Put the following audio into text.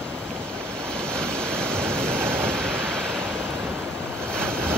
(no speech)